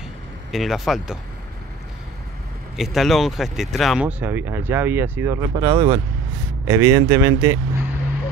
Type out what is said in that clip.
En el asfalto. Esta lonja, este tramo, ya había sido reparado y bueno, evidentemente.